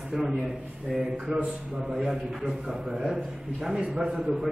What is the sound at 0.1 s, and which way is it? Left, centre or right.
Speech, centre.